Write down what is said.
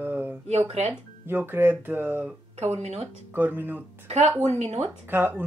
Eu cred. Eu cred că un minut. Că un minut. Că un minut. Că un.